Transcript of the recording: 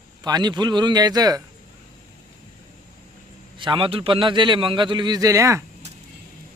पाणी फुल भरून घ्यायचं. श्यामातून 50 दिले, मंगातून 20 दिले. हा.